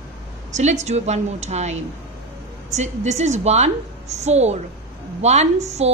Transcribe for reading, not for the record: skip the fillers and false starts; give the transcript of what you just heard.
So let's do it one more time. So this is 1, 4. 1, 4.